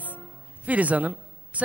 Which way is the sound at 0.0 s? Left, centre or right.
Right.